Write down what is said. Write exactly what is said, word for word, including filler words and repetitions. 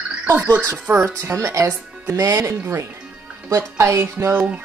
Most books refer to him as the Man in Green, but I know.